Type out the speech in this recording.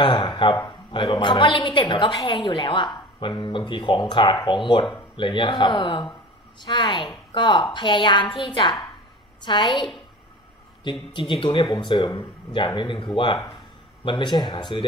ครับอะไรประมาณ คำว่า limited มันก็แพงอยู่แล้วอ่ะ มันบางทีของขาดของหมดอะไรเงี้ยครับ ใช่ก็พยายามที่จะใช้ จริงๆตรงนี้ผมเสริมอย่างนิดนึงคือว่ามันไม่ใช่หาซื้อ